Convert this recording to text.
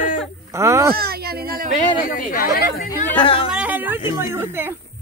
Ah. Espérate. La cámara es el último, dijo usted.